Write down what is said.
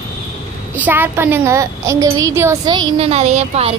Share பண்ணுங்கள். எங்கள் வீடியோஸை இன்னும் நிறைய பாருங்கள்.